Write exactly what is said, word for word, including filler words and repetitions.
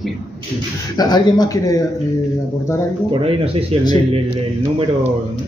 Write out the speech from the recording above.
Bien. ¿Alguien más quiere eh, aportar algo? Por ahí no sé si el, Sí. el- el- el número.